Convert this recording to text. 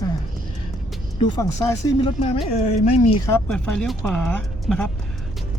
ดูฝั่งซ้ายซิมีรถมาไหมเอ่ยไม่มีครับ เปิดไฟเลี้ยวขวานะครับ